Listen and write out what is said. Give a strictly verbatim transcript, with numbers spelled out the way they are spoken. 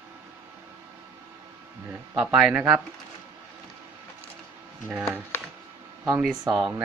นะต่อไปนะครับ นะ ห้องที่สอง